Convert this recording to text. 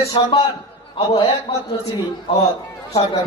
Somman abo ekmatro chini o sorkar.